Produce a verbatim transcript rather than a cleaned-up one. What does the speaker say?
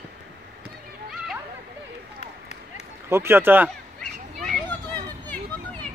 Goed, Jota.